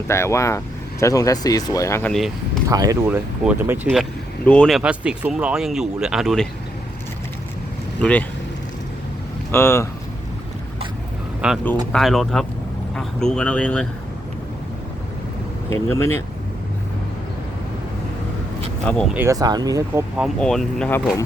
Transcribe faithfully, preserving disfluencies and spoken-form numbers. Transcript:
แต่ว่าใช้ทรงแชสซีสวยนะคันนี้ถ่ายให้ดูเลยกลัวจะไม่เชื่อ ดูเนี่ยพลาสติกซุ้มล้อยังอยู่เลยอ่ะดูดิ ดูดิ เออ อ่ะดูใต้รถครับอ่ะดูกันเอาเองเลย เห็นกันไหมเนี่ย ครับผมเอกสารมีให้ครบพร้อมโอนนะครับผม